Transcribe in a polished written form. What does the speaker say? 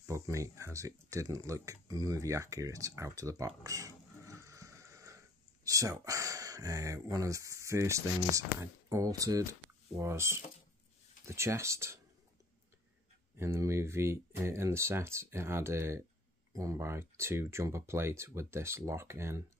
bugged me as it didn't look movie accurate out of the box. So, one of the first things I altered was the chest. In the movie, in the set, it had a 1x2 jumper plate with this lock in.